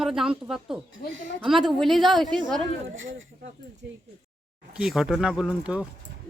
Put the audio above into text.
আমরা জানতে পারতো, আমাদের বলে যাও এসে ঘরে। কি ঘটনা বলুন তো?